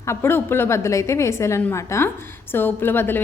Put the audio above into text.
అప్పుడు ఉప్పుల బద్దలు అయితే వేసేయాలన్నమాట. సో ఉప్పుల బద్దలు.